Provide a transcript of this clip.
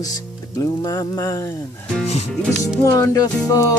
That blew my mind. It was wonderful.